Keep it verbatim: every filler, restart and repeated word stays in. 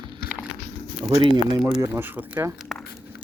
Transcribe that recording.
Горіння неймовірно швидке.